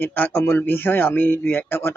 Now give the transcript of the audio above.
তাকামুল বিষয়ে আমি দুই একটা কথা।